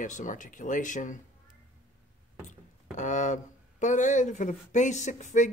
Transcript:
We have some articulation. But for the basic figure,